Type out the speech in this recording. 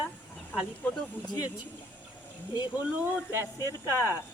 কালীপদ বুঝিয়েছিল, এ হলো দেশের কাজ।